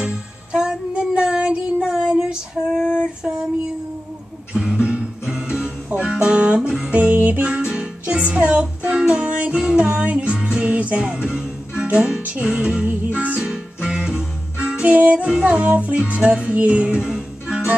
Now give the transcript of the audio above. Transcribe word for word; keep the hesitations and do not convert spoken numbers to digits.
Time the ninety-niners heard from you. Obama, baby, just help the ninety-niners, please, and don't tease. Been an awfully tough year.